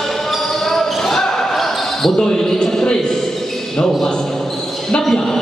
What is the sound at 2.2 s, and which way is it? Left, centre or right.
Speech, centre.